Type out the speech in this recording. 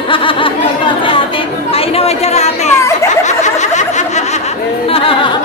Nagtawa si ate. Ay naman dyan, ate.